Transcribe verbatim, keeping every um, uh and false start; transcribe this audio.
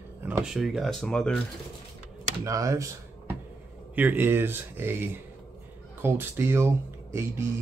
And I'll show you guys some other knives. Here is a Cold Steel A D.